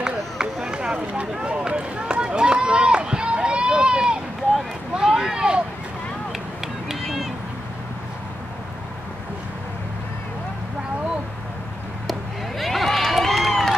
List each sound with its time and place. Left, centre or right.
0.0 s run: centre
4.9 s vehicle: centre
6.9 s run: centre
12.1 s a sound: centre